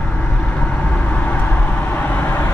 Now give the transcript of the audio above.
(no speech)